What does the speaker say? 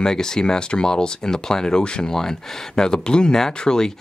Mega Seamaster models in the Planet Ocean line. Now the blue naturally